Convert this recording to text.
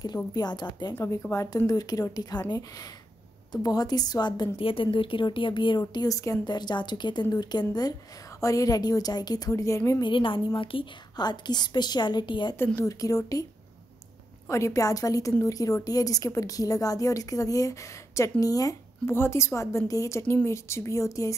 के लोग भी आ जाते हैं कभी कभार तंदूर की रोटी खाने। तो बहुत ही स्वाद बनती है तंदूर की रोटी। अब ये रोटी उसके अंदर जा चुकी है तंदूर के अंदर और ये रेडी हो जाएगी थोड़ी देर में। मेरे नानी माँ की हाथ की स्पेशलिटी है तंदूर की रोटी। और ये प्याज वाली तंदूर की रोटी है जिसके ऊपर घी लगा दिया और इसके साथ ये चटनी है, बहुत ही स्वाद बनती है ये चटनी, मिर्च भी होती है।